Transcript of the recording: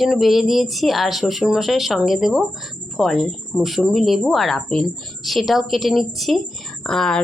জন্য বেড়ে দিয়েছি। আর শ্বশুরমশাইয়ের সঙ্গে দেবো ফল, মুসুম্বি লেবু আর আপেল, সেটাও কেটে নিচ্ছি। আর।